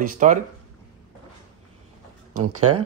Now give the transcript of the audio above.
Started. Okay.